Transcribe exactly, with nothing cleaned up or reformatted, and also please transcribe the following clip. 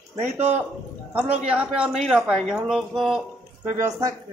नहीं तो हम लोग यहाँ पे और नहीं रह पाएंगे। हम लोग को कोई व्यवस्था।